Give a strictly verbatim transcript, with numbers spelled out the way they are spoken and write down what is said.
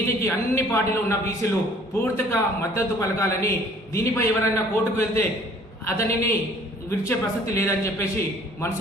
దీనికి అన్ని పార్టీలు ఉన్న బీసీలు పూర్తిగా మద్దతు పలకాలని, దీనిపై ఎవరైనా కోర్టుకు వెళ్తే అతనిని విడిచే ప్రసక్తి లేదని చెప్పేసి మనసు.